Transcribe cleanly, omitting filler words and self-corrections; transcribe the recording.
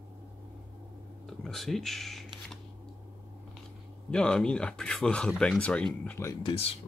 The message. Yeah, I mean, I prefer her bangs right like this.